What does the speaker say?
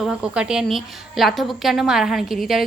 शोभा कोकाटे यांनी लाथाबुक्क्यांना मारहाण केली. त्यावेळी.